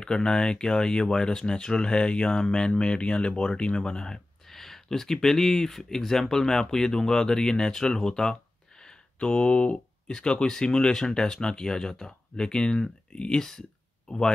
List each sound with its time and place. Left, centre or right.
0.0 s speech: left
4.5 s speech: centre; by 8.9 s left
9.2 s speech: left
13.1 s speech: left
13.4 s speech: centre